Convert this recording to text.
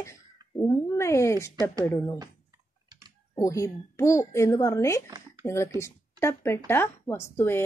ഉമ്മയെ ഇഷ്ടപ്പെടുന്നു. ഉഹിബ്ബു എന്ന് പറഞ്ഞ് നിങ്ങൾക്ക് ഇഷ്ടപ്പെട്ട വസ്തുവെ.